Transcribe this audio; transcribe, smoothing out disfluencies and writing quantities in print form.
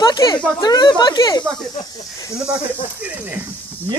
bucket! Throw it in the bucket! In the bucket. In the bucket. Get in there.